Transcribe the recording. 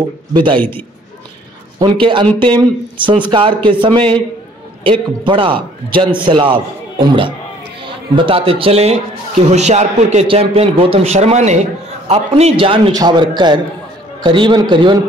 विदाई दी। उनके अंतिम संस्कार के समय एक बड़ा जन सैलाब उमड़ा। बताते चलें कि होशियारपुर के चैंपियन गौतम शर्मा ने अपनी जान न्यौछावर कर करीबन करीबन।